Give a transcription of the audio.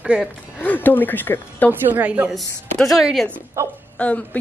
Script. Don't leak her script. Don't steal her ideas. No. Don't steal her ideas. Oh. But.